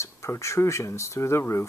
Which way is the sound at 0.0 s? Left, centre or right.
Left.